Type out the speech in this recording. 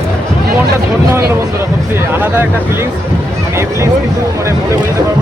জীবনটা ধন্য হয়ে গেল বন্ধুরা, সত্যি আলাদা একটা ফিলিংস, মানে এই ফিলিংস কিন্তু মানে বলে বোঝাতে পারবো।